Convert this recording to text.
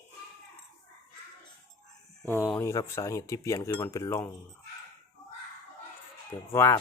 อ๋อ นี่ครับสาเหตุที่เปลี่ยนคือมันเป็นร่อง แบบว่า